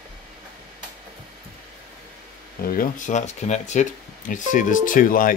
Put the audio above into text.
There we go, so that's connected. You can see there's two lights.